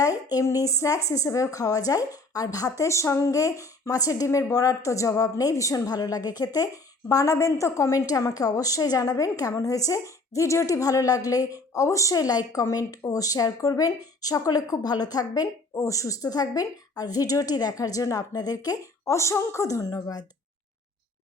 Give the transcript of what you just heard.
এমনি স্ন্যাক্স হিসেবেও খাওয়া যায়। আর ভাতের সঙ্গে মাছের ডিমের বড়ার তো জবাব নেই, ভীষণ ভালো লাগে খেতে। বানাবেন তো কমেন্টে আমাকে অবশ্যই জানাবেন কেমন হয়েছে। ভিডিওটি ভালো লাগলে অবশ্যই লাইক, কমেন্ট ও শেয়ার করবেন। সকলে খুব ভালো থাকবেন ও সুস্থ থাকবেন। আর ভিডিওটি দেখার জন্য আপনাদেরকে অসংখ্য ধন্যবাদ।